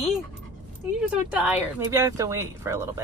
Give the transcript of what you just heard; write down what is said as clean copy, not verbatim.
You're so tired. Maybe I have to wait for a little bit.